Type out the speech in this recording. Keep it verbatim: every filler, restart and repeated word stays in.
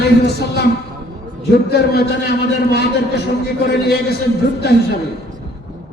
ওয়াসাল্লাম যুদ্ধের ময়দানে আমাদের মাদেরকে সঙ্গী করে নিয়ে গেছেন যোদ্ধা হিসাবে।